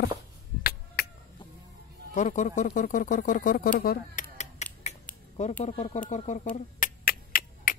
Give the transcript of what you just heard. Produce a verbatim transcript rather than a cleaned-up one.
Kor kor kor kor kor kor kor kor kor kor. Kor kor kor kor kor kor kor.